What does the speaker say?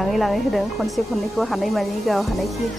लाङै लाङै होदों, खनसे खननैखौ हानायमानि गाव हानायखिनिखौ।